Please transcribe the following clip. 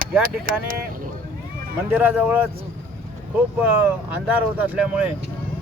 या ठिकाणी मंदिराजवळच खूप अंधार होत असल्यामुळे.